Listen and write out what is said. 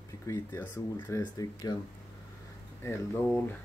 Piquitiazol 3 stycken. Eldol.